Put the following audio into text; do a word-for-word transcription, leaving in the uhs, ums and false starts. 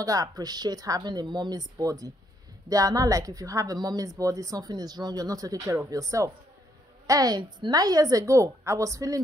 Appreciate having a mommy's body. They are not like, if you have a mommy's body, something is wrong, you're not taking care of yourself. And nine years ago, I was feeling.